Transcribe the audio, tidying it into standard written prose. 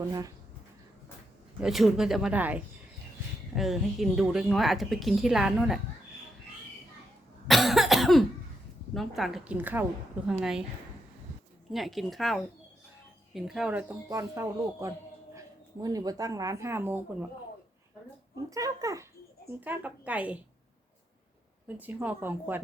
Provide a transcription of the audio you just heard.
นะ เดี๋ยวชูนก็จะมาได้ เออ ให้กินดูเล็กน้อย อาจจะไปกินที่ร้านนู่นแหละ น้องต่างก็กินข้าวอยู่ข้างใน เนี่ยกินข้าว กินข้าวเราต้องป้อนข้าวลูกก่อน มื้อนี้บ่ตั้งร้าน5 โมงคนวะ กินข้าวค่ะกินข้าวกับไก่ เพิ่นสิห่อของขวัญ